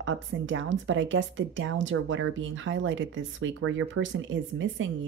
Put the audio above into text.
Ups and downs, but I guess the downs are what are being highlighted this week, where your person is missing